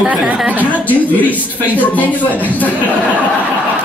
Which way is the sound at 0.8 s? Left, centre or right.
Left.